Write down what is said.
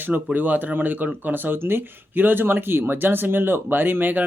పొడి వాతావరణం అనేది కొనసాగుతుంది. ఈరోజు మనకి మధ్యాహ్న సమయంలో భారీ మేఘాలు.